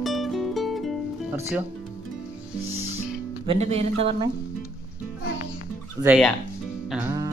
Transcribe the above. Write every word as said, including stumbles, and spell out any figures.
കുറച്ചോ. ഇവന്റെ പേരെന്താ പറഞ്ഞേ? ജയ. ആ.